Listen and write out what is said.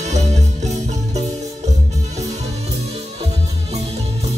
(no speech)